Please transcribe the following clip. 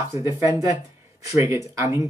After the defender triggered an